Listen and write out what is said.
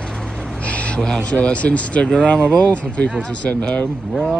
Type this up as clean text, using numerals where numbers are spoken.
Well, I'm sure that's Instagrammable for people to send home. Where